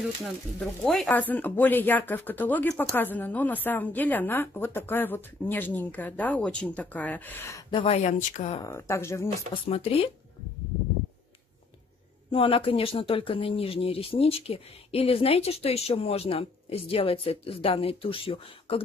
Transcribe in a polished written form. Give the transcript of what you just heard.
Абсолютно другой, более яркая в каталоге показана, но на самом деле она вот такая вот нежненькая, да, очень такая. Давай, Яночка, также вниз посмотри. Ну, она, конечно, только на нижние реснички. Или знаете, что еще можно сделать с данной тушью?